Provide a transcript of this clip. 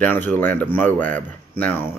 down into the land of Moab. Now,